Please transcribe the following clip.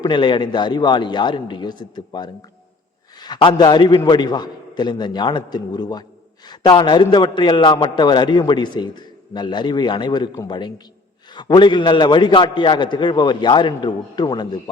நிலை அடைந்த அறிவாளி யார் என்று யோசித்து பாருங்கள். அந்த அறிவின் வடிவாய் தெளிந்த ஞானத்தின் உருவாய் தான் அறிந்தவற்றையெல்லாம் மற்றவர் அறியும்படி செய்து நல்ல அறிவை அனைவருக்கும் வழங்கி உலகில் நல்ல வழிகாட்டியாக திகழ்பவர் யார் என்று உற்று உணர்ந்து.